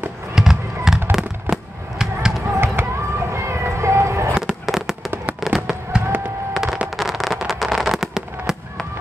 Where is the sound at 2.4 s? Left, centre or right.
Right.